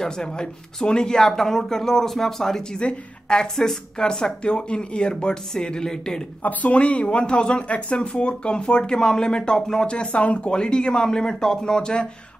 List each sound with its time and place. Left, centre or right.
0.0 s speech: centre
2.8 s a woman's voice: left
6.4 s speech: left